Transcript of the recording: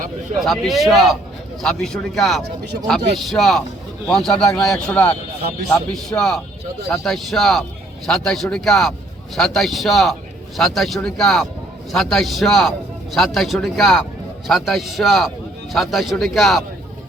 2600, 2600 টাকা, 2650 টাকা না 100 টাকা, 2600, 2700, 2700 টাকা, 2700, 2700 টাকা, 2700, 2700 টাকা, 2700, 2700 টাকা।